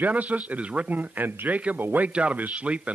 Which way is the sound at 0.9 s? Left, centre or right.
Right.